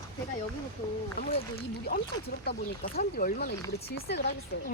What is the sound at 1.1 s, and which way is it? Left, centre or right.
Speech, left.